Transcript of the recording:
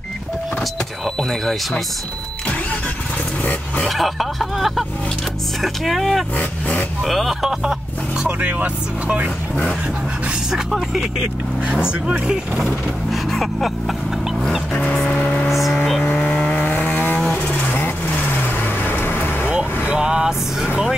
ではお願いします。すげえ。これはすごいすごいすごいすごい。お、うわー、すごい。